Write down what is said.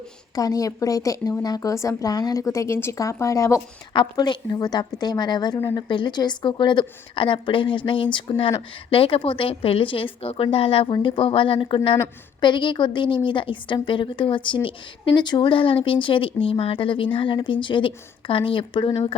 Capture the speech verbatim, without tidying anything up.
కానీ ఎప్పుడైతే నువ్వు నా కోసం ప్రాణాలకు తెగించి కాపాడావో అప్పుడే నువ్వు తప్పితే మరెవరు నన్ను పెళ్లి చేసుకోకూడదు అని అప్పుడే నిర్ణయించుకున్నాను. లేకపోతే పెళ్లి చేసుకోకుండా అలా ఉండిపోవాలనుకున్నాను. పెరిగే కొద్దీ నీ మీద ఇష్టం పెరుగుతూ వచ్చింది. నిన్ను చూడాలనిపించేది, నీ మాటలు వినాలనిపించేది. కానీ ఎప్పుడూ నువ్వు.